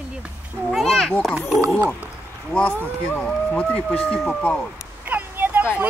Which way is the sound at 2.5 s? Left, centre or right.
Centre.